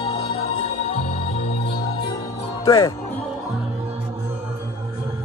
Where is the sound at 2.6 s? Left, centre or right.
Centre.